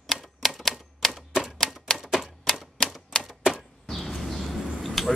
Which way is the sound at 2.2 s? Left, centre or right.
Centre.